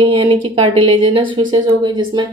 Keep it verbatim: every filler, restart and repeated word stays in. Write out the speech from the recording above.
यानी कि cartilaginous fishes हो गई, जिसमें।